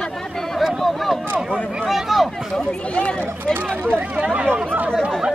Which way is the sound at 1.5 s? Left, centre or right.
Centre.